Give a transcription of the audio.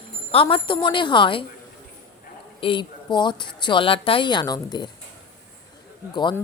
আমার তো মনে হয় এই পথ চলাটাই আনন্দের।